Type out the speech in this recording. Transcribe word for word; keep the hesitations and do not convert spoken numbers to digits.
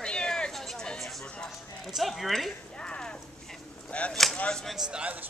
What's up? You ready? Yeah. I think ours went stylish.